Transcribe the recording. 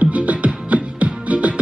(no speech)